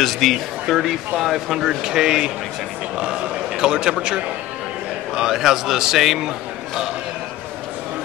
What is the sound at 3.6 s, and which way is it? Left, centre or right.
Speech, centre.